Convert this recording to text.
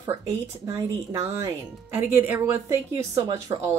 For $8.99. And again, everyone, thank you so much for all